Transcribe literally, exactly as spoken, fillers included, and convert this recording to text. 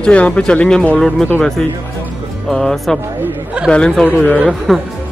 यहाँ पे चलेंगे मॉल रोड में तो वैसे ही आ, सब बैलेंस आउट हो जाएगा।